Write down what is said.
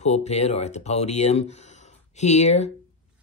Pulpit or at the podium here.